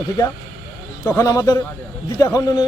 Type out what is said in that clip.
থেকে তখন আমাদের দ্বিতীয় খণ্ডন।